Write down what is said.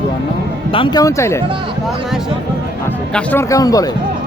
দাম কেমন চাইলেন? কাস্টমার কেমন বলে?